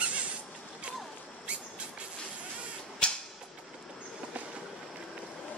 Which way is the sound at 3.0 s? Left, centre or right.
Left.